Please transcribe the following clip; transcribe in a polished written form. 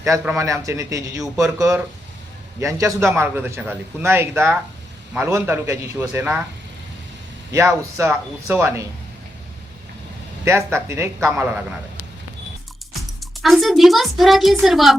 त्याचप्रमाणे आमचे नेते जीजी उपरकर यांच्यासुद्धा मार्गदर्शनाखाली पुन्हा एकदा मालवण तालुक्याची शिवसेना या उत्सवाने त्याच ताकदीने कामाला लागणार आहे. आमचे दिवसभरातले सर्व.